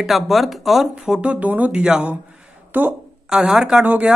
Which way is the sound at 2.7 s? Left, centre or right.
Right.